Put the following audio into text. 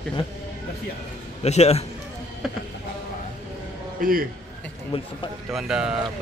Dah siap. Dah siap. Ya. Boleh sempat. Kita orang dah.